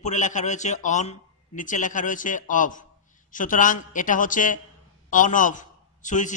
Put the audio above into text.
উপরে লেখা রয়েছে অন, নিচে লেখা রয়েছে অফ। সুতরাং এটা হচ্ছে on off switch.